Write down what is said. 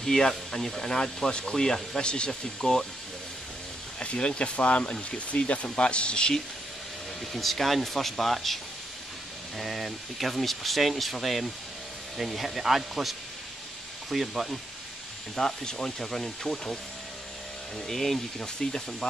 Here, and you've got an AdPlus clear. This is if you're into a farm and you've got three different batches of sheep, you can scan the first batch, you give them his percentage for them, then you hit the AdPlus clear button, and that puts it onto a running total, and at the end you can have three different